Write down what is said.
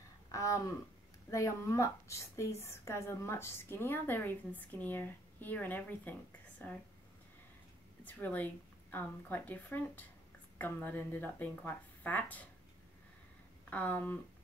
They are much, these guys are much skinnier. They're even skinnier here and everything. So it's really quite different. Gumnut ended up being quite fat.